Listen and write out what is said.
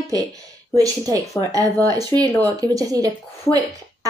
it, which can take forever. It's really long. If you just need a quick